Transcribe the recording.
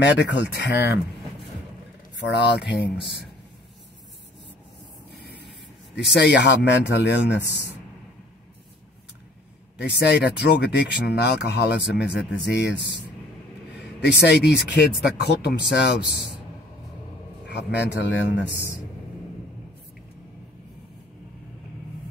Medical term for all things. They say you have mental illness. They say that drug addiction and alcoholism is a disease. They say these kids that cut themselves have mental illness.